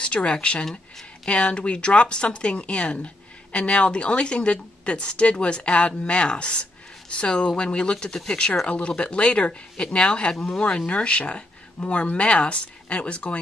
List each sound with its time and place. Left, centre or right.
0.0 s a woman's voice: centre